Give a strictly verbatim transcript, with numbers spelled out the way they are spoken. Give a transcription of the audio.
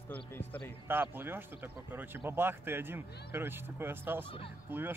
Только из троих. Да, плывешь ты такой, короче, бабах, ты один, короче, такой остался, плывешь.